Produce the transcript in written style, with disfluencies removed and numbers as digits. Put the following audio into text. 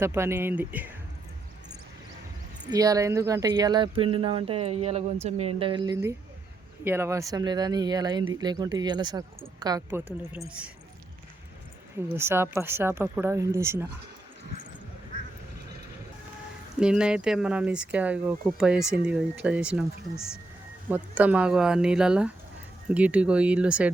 పని అయింది ఇవాళ. ఎందుకంటే ఇవాళ పిండినామంటే ఇవాళ కొంచెం ఎండ వెళ్ళింది, ఇవాళ వర్షం లేదని ఇవాళ అయింది, లేకుంటే ఇవాళ కాకపోతుండే ఫ్రెండ్స్. ఇగో చేప కూడా పిండేసిన. నిన్నైతే మనం ఇసుక ఇగో కుప్ప చేసింది, ఇగో ఇట్లా చేసినాం ఫ్రెండ్స్. మొత్తం ఆగో ఆ నీళ్ళ గిటుగో ఇల్లు సైడ్.